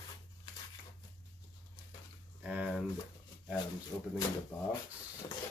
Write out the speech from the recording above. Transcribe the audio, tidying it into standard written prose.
And Adam's opening the box.